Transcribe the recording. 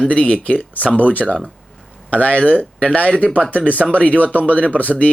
ചന്ദ്രികയ്ക്ക് സംഭവിച്ചതാണ്. അതായത് 2010 ഡിസംബർ 29-ന്.